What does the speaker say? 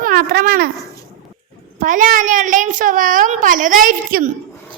മാത്രമാണ്. പല ആനകളുടെയും സ്വഭാവം പലതായിരിക്കും.